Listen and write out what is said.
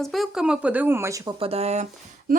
Збивками подивимося, чи попадає.